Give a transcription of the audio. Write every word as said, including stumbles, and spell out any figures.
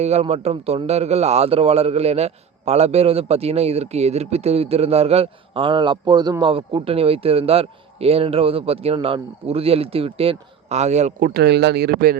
மற்றும் தொண்டர்கள், ஆதரவாளர்கள் என பல பேர் வந்து பார்த்திங்கன்னா இதற்கு எதிர்ப்பு தெரிவித்திருந்தார்கள். ஆனால் அப்பொழுதும் அவர் கூட்டணி வைத்திருந்தார். ஏனென்றால் வந்து பார்த்திங்கன்னா நான் உறுதியளித்து விட்டேன், ஆகையால் கூட்டணியில் தான் இருப்பேன்.